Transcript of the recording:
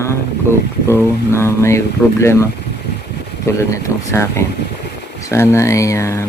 GoPro na may problema tulad nitong sa akin. Sana ay